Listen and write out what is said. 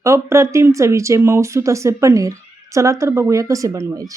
अप्रतिम चवीचे मऊसूत असे पनीर. चला तर बघूया कसे बनवायचे.